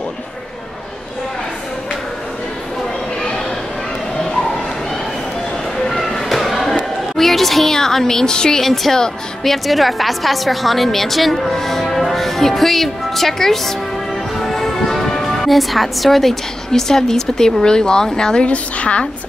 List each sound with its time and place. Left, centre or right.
5.9 s a sound: centre
8.8 s a woman's voice: centre
18.5 s speech: left